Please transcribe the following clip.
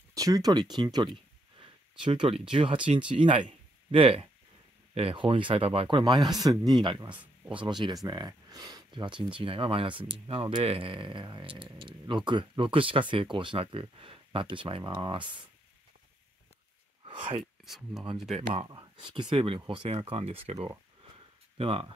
中距離、近距離、中距離18インチ以内で、砲撃された場合、これマイナス2になります。恐ろしいですね。18インチ以内はマイナス2。なので、6しか成功しなくなってしまいます。はい。そんな感じで、まあ、指揮セーブに補正がかかるんですけど、で、まあ、